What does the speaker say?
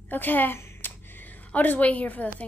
Okay. I'll just wait here for the thing.